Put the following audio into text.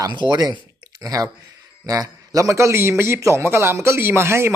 3โค้ดเองนะครับ นะแล้วมันก็รีมา22มกรามันก็รีมาให้